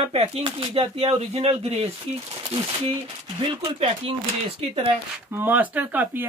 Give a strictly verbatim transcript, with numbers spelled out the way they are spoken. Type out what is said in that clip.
Packing की जाती है ओरिजिनल ग्रेस की, इसकी बिल्कुल पैकिंग ग्रेस की तरह मास्टर कॉपी है।